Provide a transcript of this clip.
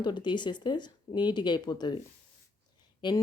తోటి తీసేస్తే నీట్గా అయిపోతుంది. ఎన్ని.